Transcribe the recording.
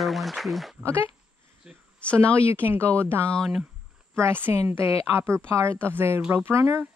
0, 1, 2. Okay. So now you can go down pressing the upper part of the rope runner.